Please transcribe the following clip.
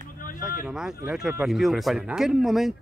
Saque nomás, el árbitro del partido en cualquier momento.